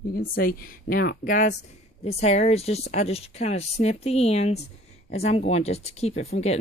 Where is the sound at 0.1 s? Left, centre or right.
Left.